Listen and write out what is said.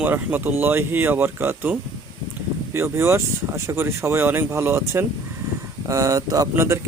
রহমতুল্লাহি আবরকাতু। প্রিয় ভিউয়ার্স, আশা করি সবাই অনেক ভালো আছেন। তো আপনাদেরকে